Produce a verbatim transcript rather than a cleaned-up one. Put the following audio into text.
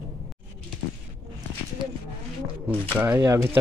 गाय अभी तक।